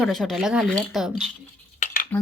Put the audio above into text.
छोट्या छोट्याला घालूयात.